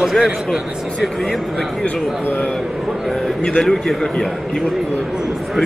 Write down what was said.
Полагаем, что все клиенты такие же вот недалекие, как я. И вот.